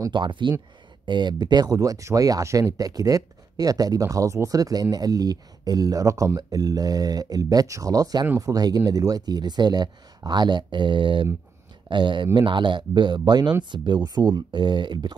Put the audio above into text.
انتوا عارفين بتاخد وقت شوية عشان التأكيدات. هي تقريبا خلاص وصلت، لأن قال لي الرقم ال batch خلاص، يعني المفروض هيجي لنا دلوقتي رسالة على من على باينانس بوصول البيتكوين.